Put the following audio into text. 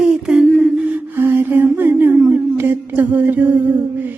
തൻ അരമന മുറ്റത്തൊരു.